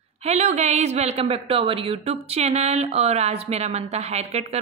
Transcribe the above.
Hello guys, welcome back to our YouTube channel. और आज मेरा मन था हेयर कट।